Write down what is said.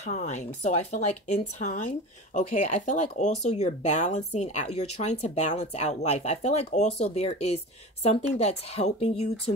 Time. So I feel like in time, okay, I feel like also you're balancing out, you're trying to balance out life. I feel like also there is something that's helping you to